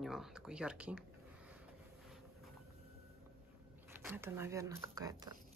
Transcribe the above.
Него такой яркий. Это, наверное, какая-то.